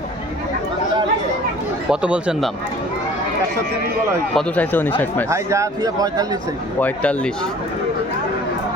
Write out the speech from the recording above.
কত বলছেন দাম? 130 বলা হয়েছে। কত চাইছে উনি শেষ ম্যাচ? ভাই যা তুই 45 চাইছি। 45।